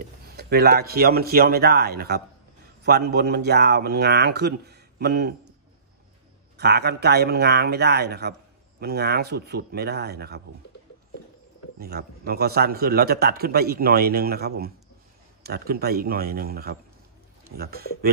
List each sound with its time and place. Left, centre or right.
0.4 s a man's voice: right
6.5 s a man's voice: right
11.8 s a man's voice: right